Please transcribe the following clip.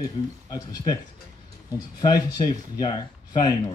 Tegen u uit respect. Want 75 jaar Feyenoord.